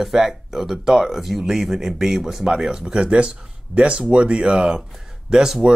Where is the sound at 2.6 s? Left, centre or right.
Centre.